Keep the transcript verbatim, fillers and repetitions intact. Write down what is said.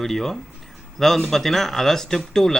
Video. அதாவது வந்து பார்த்தீங்கன்னா, அதாவது ஸ்டெப் டூவில்.